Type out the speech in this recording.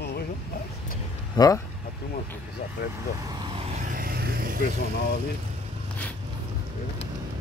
Hoje, Hã? A turma, os atletas do personal ali.